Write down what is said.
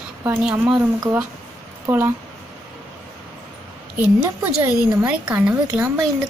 வா, நீ அம்மா ரூமுக்கு வா, போகலாம். என்ன பூஜா இது, இந்த மாதிரி கனவுக்கெல்லாம் பயந்து.